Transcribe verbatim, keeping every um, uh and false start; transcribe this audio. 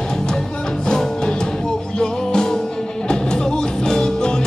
一分鐘了抱擁，訴說來。